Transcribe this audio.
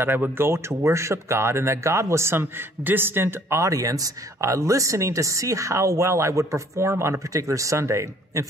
That I would go to worship God and that God was some distant audience listening to see how well I would perform on a particular Sunday. In